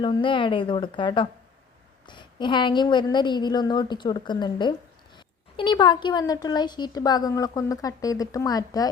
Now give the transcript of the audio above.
ഒന്ന് ആഡ് ചെയ്ത് കൊടുക്കുക കേട്ടോ. ഈ ഹാങ്ങിങ് വരുന്ന രീതിയിലൊന്ന് ഒട്ടിച്ചു കൊടുക്കുന്നുണ്ട്. ഇനി ബാക്കി വന്നിട്ടുള്ള ഷീറ്റ് ഭാഗങ്ങളൊക്കെ ഒന്ന് കട്ട് ചെയ്തിട്ട് മാറ്റുക.